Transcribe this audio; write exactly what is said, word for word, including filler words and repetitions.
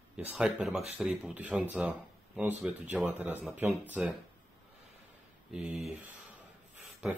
Jest Hypermax cztery i pół tysiąca. On sobie tu działa teraz na piątce i w